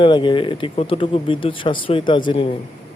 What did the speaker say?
আগে এটি কতটুকু বিদ্যুৎ সাশ্রয়ী তা জেনে নিন।